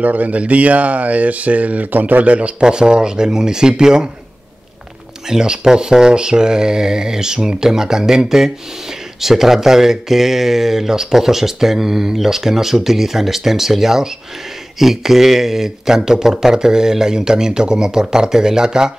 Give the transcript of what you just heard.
El orden del día es el control de los pozos del municipio. Los pozos es un tema candente. Se trata de que los pozos estén, los que no se utilizan, estén sellados y que tanto por parte del ayuntamiento como por parte del ACA.